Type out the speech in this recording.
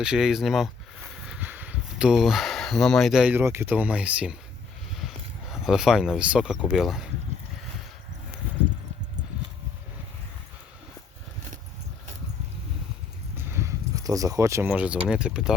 Що я її знімав, то вона має 9 років, то вона має 7. Але файна, висока кобила. Хто захоче, може дзвонити, питати.